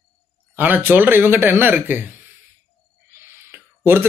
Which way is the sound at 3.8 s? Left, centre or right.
Right.